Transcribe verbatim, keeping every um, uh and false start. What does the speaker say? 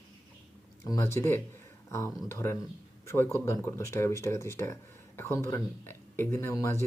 মসজিদে ধরেন সবাই কত দান করে, দশ টাকা, বিশ টাকা, ত্রিশ টাকা। এখন ধরেন একদিনে মসজিদ।